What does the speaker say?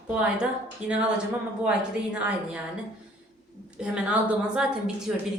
Bu ayda yine alacağım ama bu ayki de yine aynı yani. Hemen aldığım an zaten bitiyor. Bir